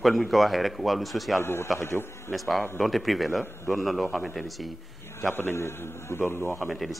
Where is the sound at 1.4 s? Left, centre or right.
Left.